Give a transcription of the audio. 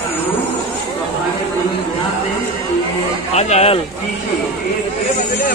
आज आयल।